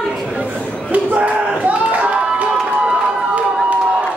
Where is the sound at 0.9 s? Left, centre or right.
Right.